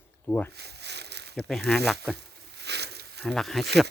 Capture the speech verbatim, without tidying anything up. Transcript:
ตัว จะไปหาหลักก่อน หาหลักหาเชือก